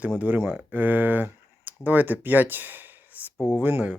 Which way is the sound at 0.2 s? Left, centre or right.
Centre.